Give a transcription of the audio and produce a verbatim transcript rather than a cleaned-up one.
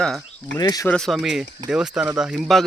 ಮುನೇಶ್ವರ ಸ್ವಾಮಿ ದೇವಸ್ಥಾನದ ಹಿಂಭಾಗ.